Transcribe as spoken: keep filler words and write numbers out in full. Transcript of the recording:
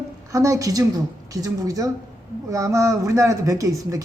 하나의 기준국, 기준국이죠. 아마 우리나라에도 몇 개 있습니다.